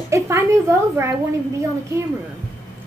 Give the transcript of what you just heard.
If I move over, I won't even be on the camera.